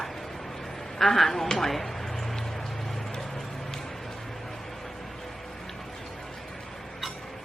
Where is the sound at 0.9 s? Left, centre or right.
Centre.